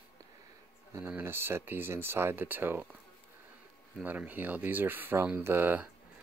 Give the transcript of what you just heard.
And I'm going to set these inside the tote and let them heal. These are from the